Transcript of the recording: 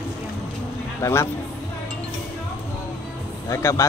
Đang lắp. Đấy, các bác.